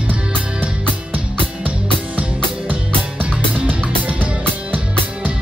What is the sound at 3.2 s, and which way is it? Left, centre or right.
Music, right.